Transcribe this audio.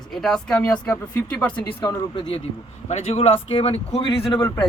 এটা আজকে আমি আপনার 50% ডিসকাউন্টের উপরে দিয়ে দিব, মানে যেগুলো আজকে মানে খুবই রিজনেবল প্রাইস।